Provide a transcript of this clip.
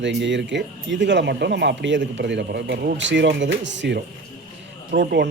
இங்கே இருக்குது. இதுகளை மட்டும் நம்ம அப்படியே இதுக்கு பிரதியிட போகிறோம். இப்போ ரூட் ஜீரோங்கிறது ஜீரோ, ரூட் ஒன்று.